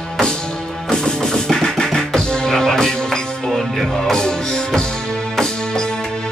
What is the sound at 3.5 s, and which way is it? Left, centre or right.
Music, centre.